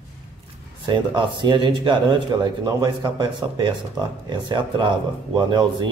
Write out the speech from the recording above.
Sendo assim, a gente garante, galera, que não vai escapar essa peça, tá? Essa é a trava, o anelzinho.